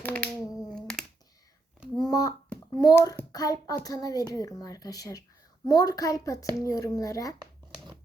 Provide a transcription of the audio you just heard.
Mor kalp atana veriyorum arkadaşlar. Mor kalp atın yorumlara.